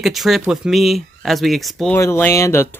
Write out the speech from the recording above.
Take a trip with me as we explore the land of